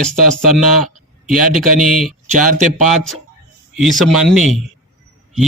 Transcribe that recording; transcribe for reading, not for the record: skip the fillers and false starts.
व्यस्त असताना या ठिकाणी 4 ते 5 इसमांनी.